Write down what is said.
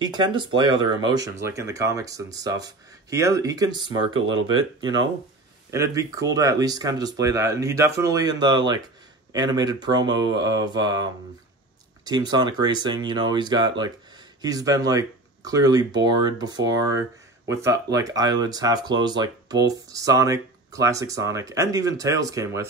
He can display other emotions, like in the comics and stuff. He can smirk a little bit, you know? And it'd be cool to at least kind of display that. And he definitely, in the, like, animated promo of Team Sonic Racing, you know, he's got, like, he's been, like, clearly bored before with, the, like, eyelids half closed, like both Sonic, Classic Sonic, and even Tails came with.